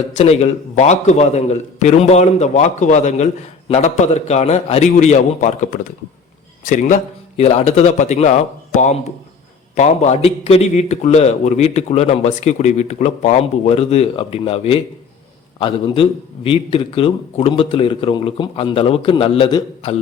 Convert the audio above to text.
பிரச்சனைகள், வாக்குவாதங்கள், பெரும்பாலும் இந்த வாக்குவாதங்கள் நடப்பதற்கான அறிகுறியாகவும் பார்க்கப்படுது. சரிங்களா? இதில் அடுத்ததாக பார்த்தீங்கன்னா பாம்பு. பாம்பு அடிக்கடி வீட்டுக்குள்ளே, ஒரு வீட்டுக்குள்ளே நம்ம வசிக்கக்கூடிய வீட்டுக்குள்ளே பாம்பு வருது அப்படின்னாவே அது வந்து வீட்டிற்கும் குடும்பத்தில் இருக்கிறவங்களுக்கும் அந்த அளவுக்கு நல்லது அல்ல.